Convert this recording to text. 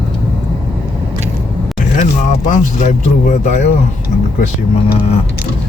Ayan mga pams, drive thru muna tayo. Nag-request yung mga